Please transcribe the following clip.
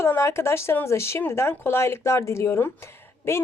Olan arkadaşlarımıza şimdiden kolaylıklar diliyorum.